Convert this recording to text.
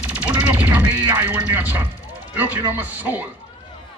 Only looking at me eye when me a chat. Looking at my soul.